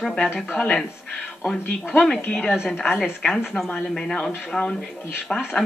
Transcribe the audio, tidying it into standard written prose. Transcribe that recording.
Roberta Collins. Und die Chormitglieder sind alles ganz normale Männer und Frauen, die Spaß am